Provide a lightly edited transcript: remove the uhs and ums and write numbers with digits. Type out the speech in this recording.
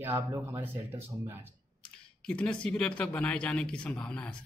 कि आप लोग हमारे शेल्टर्स होम में आ जाएं। कितने शिविर अब तक बनाए जाने की संभावना है सर?